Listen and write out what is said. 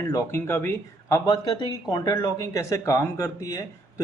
Locking का भी। अब बात करते हैं कि कंटेंट लॉकिंग कैसे काम करती है। तो